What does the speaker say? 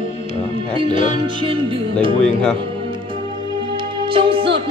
Đó, hát đĩa Lê Quyên ha.